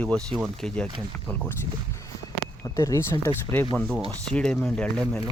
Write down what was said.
OC 1 kg ಹಾಕ್ಕೊಂಡು triple ಕೊಡಿಸಿದ್ದೆ. ಮತ್ತು ರೀಸೆಂಟಾಗಿ ಸ್ಪ್ರೇಗೆ ಬಂದು seed M and 2 ml.